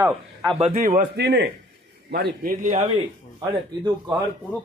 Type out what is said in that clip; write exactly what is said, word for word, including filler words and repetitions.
આ બધી વસ્તીને મારી પેડલી આવી અને કીધું, કહર કુરુ.